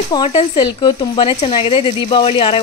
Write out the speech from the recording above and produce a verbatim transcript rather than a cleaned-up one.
Cotton silk ತುಂಬಾನೇ ಚೆನ್ನಾಗಿದೆ. ಇದು ದೀಪಾವಳಿ.